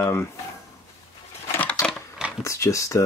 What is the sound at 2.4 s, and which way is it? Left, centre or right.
Speech, left.